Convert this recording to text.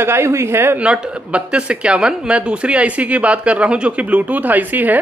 लगाई हुई है नॉट 3251। मैं दूसरी आईसी की बात कर रहा हूं जो कि ब्लूटूथ आईसी है।